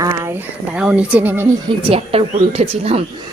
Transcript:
আর দাঁড়াও নিচে নেমে নি, এই চেয়ারটার উপরে উঠেছিলাম।